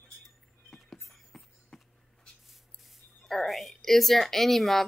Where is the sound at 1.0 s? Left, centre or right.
Centre.